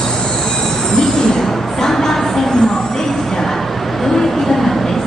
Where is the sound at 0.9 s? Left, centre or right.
Left.